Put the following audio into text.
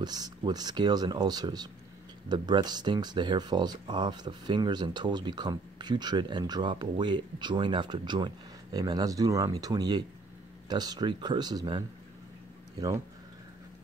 With scales and ulcers. The breath stinks, the hair falls off, the fingers and toes become putrid and drop away joint after joint. Hey man, that's Deuteronomy 28. That's straight curses, man. You know?